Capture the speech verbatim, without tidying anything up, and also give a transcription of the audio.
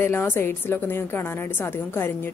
എല്ലാ സൈഡ്സിലൊക്കെ നിങ്ങൾക്ക് കാണാനായിട്ട് സാധിക്കും കരിഞ്ഞിട്ട്.